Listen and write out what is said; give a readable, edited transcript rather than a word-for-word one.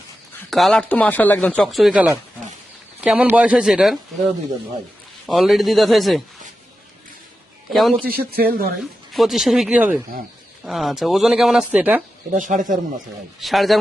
Colour তো মাশাআল্লাহ একদম চকচকে কালার। হ্যাঁ। কেমন বয়স হয়েছে এটার? এটাও দুই দাঁত ভাই। অলরেডি দুই দাঁত হয়েছে। কেমন? 25-এর সেল ধরেন। 25-এ বিক্রি হবে? হ্যাঁ। আচ্ছা, ওজনে কেমন আসছে এটা? এটা 4.5 মণ আছে ভাই। 4.5।